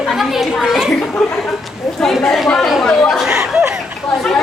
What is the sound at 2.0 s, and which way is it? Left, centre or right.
Speech, centre.